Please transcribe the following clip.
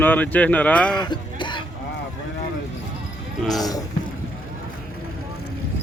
ఇచ్చేసినారా?